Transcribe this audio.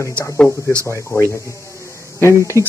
अनि झापा उपदेश भएको होइन कि? यहाँनिर ठिक।